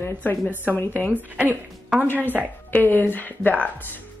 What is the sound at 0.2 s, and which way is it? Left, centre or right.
Speech, left.